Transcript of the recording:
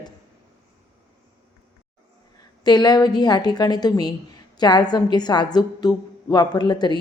तेलाऐवजी ह्या ठिकाणी तुम्ही 4 चमचे साजूक तूप वापरलं तरी.